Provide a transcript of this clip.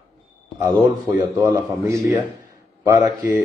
Adolfo y a toda la familia para que